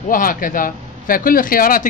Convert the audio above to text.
وهكذا. فكل الخيارات.